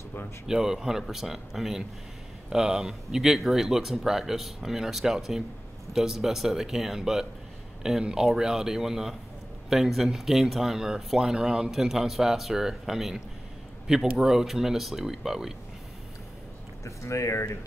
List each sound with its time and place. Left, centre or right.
0.5 s speech: centre
16.8 s speech: left